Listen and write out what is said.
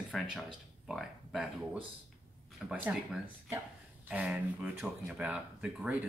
Disenfranchised by bad laws and by stigmas. And we were talking about the greatest.